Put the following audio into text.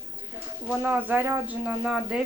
Вона заряджена на 9.